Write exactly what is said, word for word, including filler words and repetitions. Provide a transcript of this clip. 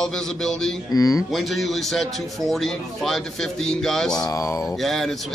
Visibility. Mm. Winds are usually set two forty, five to fifteen gusts. Wow. Yeah, and it's.